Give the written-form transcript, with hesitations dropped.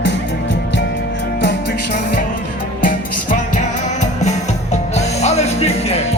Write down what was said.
Tamtych szalonych, wspaniałych. Ależ pięknie!